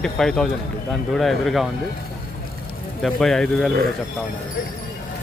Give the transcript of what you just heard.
5,000 అండి. దాని దూడ ఎదురుగా ఉంది. 75,000 వేరే చెప్తా ఉన్నారు.